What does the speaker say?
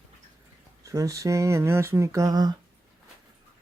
주원씨, 안녕하십니까?